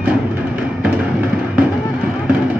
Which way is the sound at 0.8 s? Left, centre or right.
Centre.